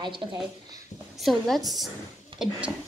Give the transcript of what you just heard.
Okay, so let's.